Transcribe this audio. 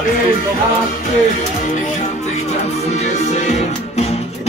Ich hab dich tanzen gesehen.